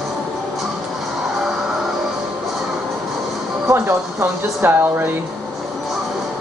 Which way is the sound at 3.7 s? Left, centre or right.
Right.